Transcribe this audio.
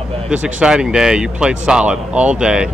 This exciting day, you played solid all day.